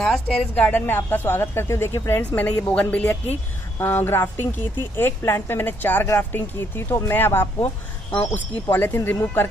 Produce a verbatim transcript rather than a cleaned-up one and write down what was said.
घास terrace garden में आपका स्वागत करती हूँ। देखिए फ्रेंड्स, मैंने ये बोगनविलिया की ग्राफ्टिंग की थी। एक प्लांट पे मैंने चार ग्राफ्टिंग की थी। तो मैं अब आपको उसकी पॉलीथीन रिमूव कर।